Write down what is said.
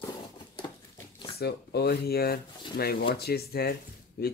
So over here my watch is there, which